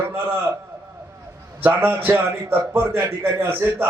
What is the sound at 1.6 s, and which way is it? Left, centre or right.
A man's voice, right.